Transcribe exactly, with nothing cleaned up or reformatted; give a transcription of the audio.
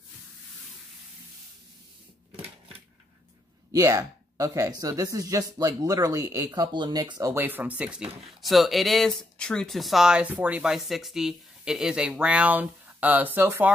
Yeah. Okay, so this is just like literally a couple of nicks away from sixty. So it is true to size, forty by sixty. It is a round. Uh, so far,